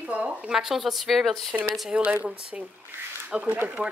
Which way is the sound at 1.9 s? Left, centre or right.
Right.